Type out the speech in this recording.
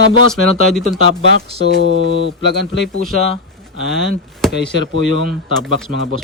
Mga boss, meron tayo dito top box. So, plug and play po siya. And kay sir po yung top box, mga boss.